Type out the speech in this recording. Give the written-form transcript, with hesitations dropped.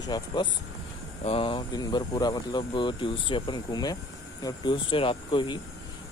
आसपास। दिन भर पूरा मतलब ट्यूसडे अपन घूमे और ट्यूसडे रात को ही।